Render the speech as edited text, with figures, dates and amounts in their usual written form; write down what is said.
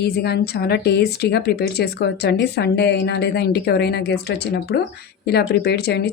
ఈజీగా అండ్ చాలా టేస్టీగా ప్రిపేర్ చేసుకోవచ్చండి. సండే అయినా లేదా ఇంటికి ఎవరైనా గెస్ట్ వచ్చినప్పుడు ఇలా ప్రిపేర్ చేయండి.